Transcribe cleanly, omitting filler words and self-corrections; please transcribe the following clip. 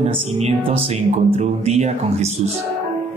Nacimiento se encontró un día con Jesús.